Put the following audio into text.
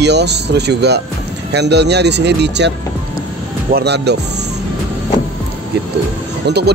Vios, terus juga handle-nya di sini dicat warna doff gitu. Untuk